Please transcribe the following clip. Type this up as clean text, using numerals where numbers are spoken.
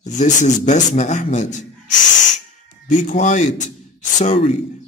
This is Basma Ahmed. Shh. Be quiet. Sorry.